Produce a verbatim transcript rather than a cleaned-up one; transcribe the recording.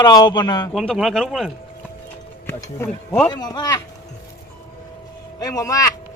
આવો પણ. કોમ તો ભણા કરવું પડે ને. હો. એ મોમા, એ મોમા.